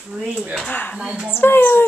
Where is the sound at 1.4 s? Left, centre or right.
Left.